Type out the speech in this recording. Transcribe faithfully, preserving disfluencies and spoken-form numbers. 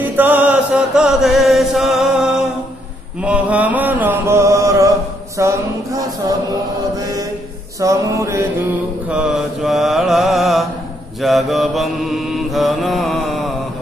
ଶତଦେଶ ମହାମାନବର ଶଙ୍ଖ ସମୁଦେ ସମୁରେ ଦୁଃଖ ଜ୍ୱାଳା ଜଗବନ୍ଧନ।